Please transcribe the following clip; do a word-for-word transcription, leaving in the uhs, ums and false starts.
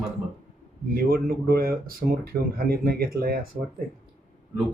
माध्यमात. निवडणूक डोळ्यासमोर ठेवून हा निर्णय घेतला आहे असं वाटतंय का? लोक.